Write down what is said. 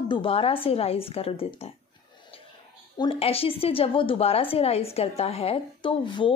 दोबारा से राइज कर देता है। उन एशेज से जब वो दोबारा से राइज करता है तो वो